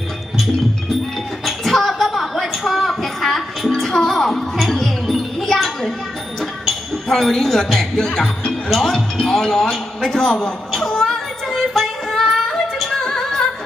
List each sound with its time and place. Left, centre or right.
1.5 s a sound: centre
3.8 s music: centre
6.4 s a man's voice: centre
10.8 s child singing: centre
13.1 s music: centre